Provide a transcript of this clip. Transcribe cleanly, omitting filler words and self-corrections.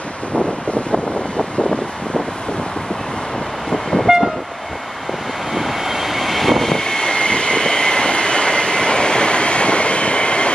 (no speech)